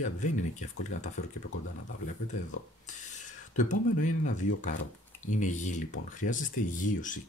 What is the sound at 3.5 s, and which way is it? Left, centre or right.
Speech, left.